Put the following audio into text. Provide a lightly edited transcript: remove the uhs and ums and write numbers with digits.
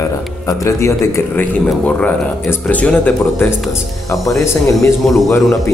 A 3 días de que el régimen borrara expresiones de protestas, aparece en el mismo lugar una